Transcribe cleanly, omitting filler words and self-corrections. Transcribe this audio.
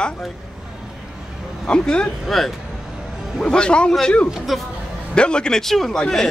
Like, I'm good. Right. What's wrong with you? They're looking at you and like, man,